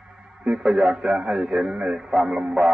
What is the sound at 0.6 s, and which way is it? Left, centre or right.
A man's voice, centre.